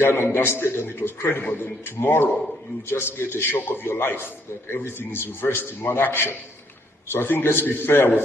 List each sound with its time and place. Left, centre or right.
0.0 s a man's voice: left